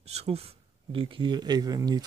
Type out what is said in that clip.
schroef die ik hier even niet.